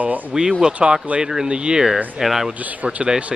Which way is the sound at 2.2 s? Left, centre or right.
Centre.